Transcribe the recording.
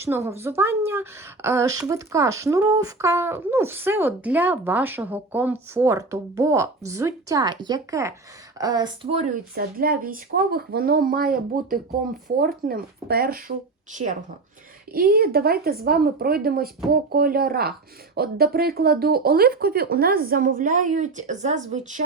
Взування, швидка шнуровка, ну, все от для вашого комфорту, бо взуття, яке створюється для військових, воно має бути комфортним в першу чергу. І давайте з вами пройдемось по кольорах. От, до прикладу, оливкові у нас замовляють зазвичай.